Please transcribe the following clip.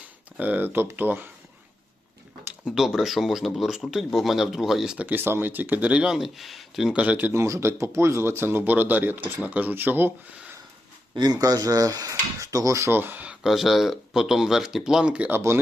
Тобто добре, що можна було розкрутити, бо в мене в друга є такий самий, тільки дерев'яний. То він каже: "Я тобі можу дати попользуватися, ну, борода рідкосна". Кажу: "Чого?" Він каже, того, що, каже, потім верхні планки або.